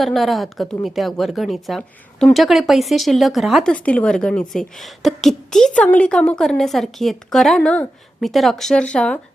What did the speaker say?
करणार आहात का तुम्ही त्या वर्गणीचा? तुमच्याकडे पैसे शिल्लक राहत असतील वर्गणीचे तर किती चांगली कामं करण्यासारखी आहेत, करा ना. मी तर अक्षरशः.